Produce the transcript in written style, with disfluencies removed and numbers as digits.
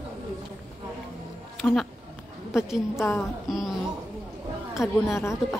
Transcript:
Anak pecinta carbonara tuh.